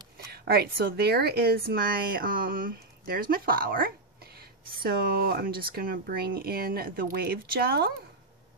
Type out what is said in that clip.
All right, so there is my, there's my flower. So I'm just gonna bring in the wave gel.